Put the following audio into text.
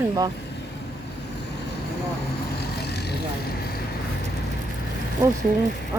บ่ โอ้ สูง